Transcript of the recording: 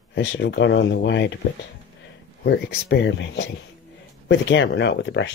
I should have gone on the wide, but we're experimenting. With the camera, not with the brush.